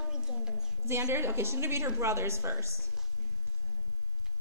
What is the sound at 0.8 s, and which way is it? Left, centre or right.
A woman's voice, right.